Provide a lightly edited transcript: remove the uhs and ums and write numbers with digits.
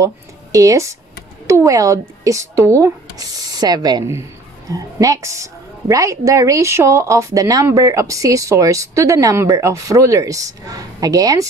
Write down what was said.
Is 12 is to 7. Next, write the ratio of the number of scissors to the number of rulers. Again,